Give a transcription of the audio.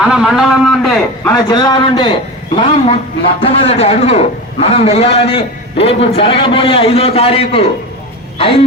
మన మండలం నుండి, మన జిల్లా నుండి మనం మొట్టమొదటి అడుగు మనం వెయ్యాలని రేపు జరగబోయే 5వ తారీఖు.